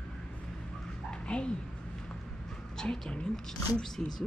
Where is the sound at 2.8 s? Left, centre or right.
Left.